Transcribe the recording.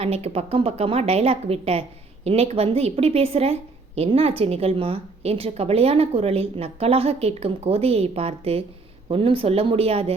அன்னைக்கு பக்கம் பக்கமாக டைலாக் விட்ட, இன்னைக்கு வந்து இப்படி பேசுகிற, என்னாச்சு நிகழ்மா என்று கவலையான குரலில் நக்கலாக கேட்கும் கோதையை பார்த்து ஒன்றும் சொல்ல முடியாத.